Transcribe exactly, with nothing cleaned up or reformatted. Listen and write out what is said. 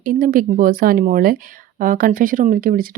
ഇന്ന് big boss അനുമോളെ confession റൂമിലേക്ക് വിളിച്ചിട്ട്.